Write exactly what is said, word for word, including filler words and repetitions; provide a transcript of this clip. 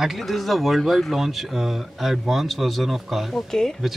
Actually, this is a worldwide launch, uh, advanced version of car, Okay. which